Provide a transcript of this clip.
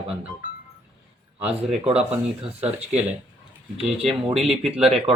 बांधव, आज रेकॉर्ड आपण इथं सर्च केलं आहे, जे जे मोडी लिपीतलं रेकॉर्ड.